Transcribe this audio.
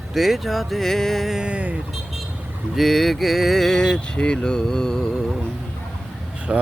যাদের জেগেছিল।